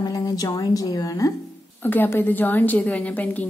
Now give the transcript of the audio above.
തമ്മിലങ്ങ് join ചെയ്യുവാണ്. Okay, അപ്പോൾ ഇത് ജോയിൻ ചെയ്ത് കഴിഞ്ഞപ്പോൾ എനിക്ക്